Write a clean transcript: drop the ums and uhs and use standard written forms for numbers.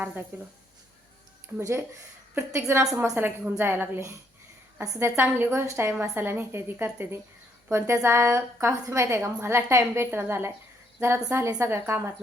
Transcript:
अर्धा किलो. म्हणजे प्रत्येकजण असं मसाला घेऊन जायला लागले. असं त्या चांगली गोष्ट आहे, मसाला नेते ती करते ती. पण त्याचा काय होतं माहिती आहे का, मला टाईम भेटना झाला आहे. जरा तर झाले सगळ्या कामात.